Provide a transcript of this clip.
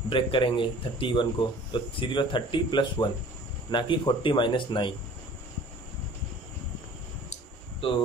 Break करेंगे 31 को, तो सीधी बात 30 प्लस 1, ना कि 40 माइनस 9। तो।